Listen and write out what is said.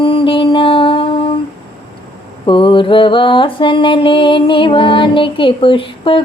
పూర్వవాసన లేని వానికి పుష్ప.